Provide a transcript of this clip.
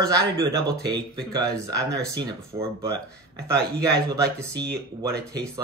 I had to do a double take because I've never seen it before, but I thought you guys would like to see what it tastes like.